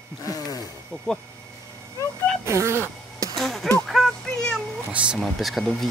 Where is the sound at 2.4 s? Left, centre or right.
Right.